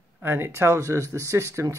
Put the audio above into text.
And it tells us the system